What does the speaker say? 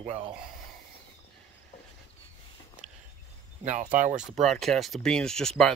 Well. Now, if I was to broadcast the beans just by